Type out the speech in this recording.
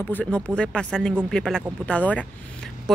No pude pasar ningún clip a la computadora.